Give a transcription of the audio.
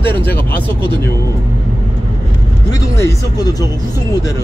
모델은 제가 봤었거든요. 우리 동네에 있었거든, 저거 후속 모델은.